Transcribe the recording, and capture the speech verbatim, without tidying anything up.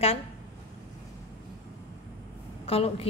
Kan? Kalau